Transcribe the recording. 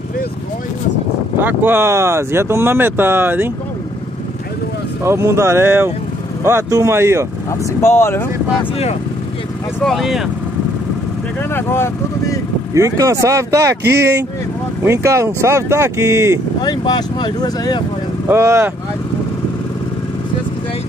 Tá quase, já estamos na metade, hein? Ó o Mundaréu. Ó a turma aí, ó. Vamos embora, viu? Aqui, ó. A escolinha. Chegando agora, tudo de... E o incansável tá aqui, hein? O incansável tá aqui. Olha embaixo mais duas aí, ó. Ó. Se vocês quiserem ir.